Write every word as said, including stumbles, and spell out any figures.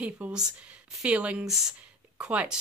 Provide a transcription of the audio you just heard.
People's feelings quite.